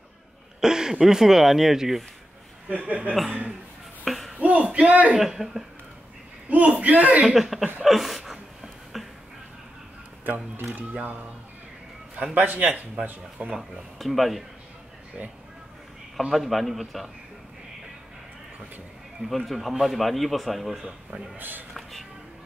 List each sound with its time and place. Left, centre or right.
0.6 s speech: centre
2.7 s speech: right
4.0 s a sound: centre
4.4 s speech: right
5.1 s speech: centre
6.5 s speech: right
7.3 s speech: centre
8.9 s a sound: centre
10.7 s speech: right
12.4 s speech: right
13.9 s speech: centre
16.2 s speech: centre
19.2 s speech: centre
21.4 s speech: right